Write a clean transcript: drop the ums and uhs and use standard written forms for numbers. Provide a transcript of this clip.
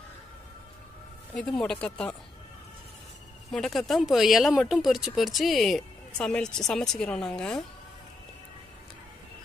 இது முடக்கத்தான். முடக்கத்தான் இப்போ இலை மட்டும் பொறிச்சு பொறிச்சு சமைச்சிக்கிறோம் நாங்கள்.